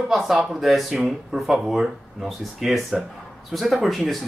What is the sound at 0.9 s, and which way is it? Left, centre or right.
Speech, centre.